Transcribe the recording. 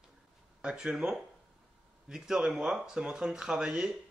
Actuellement, Victor et moi sommes en train de travailler.